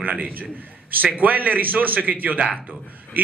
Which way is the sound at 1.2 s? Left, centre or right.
Right.